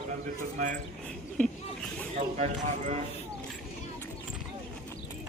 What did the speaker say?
दिसत नाही. सावकाश मागं.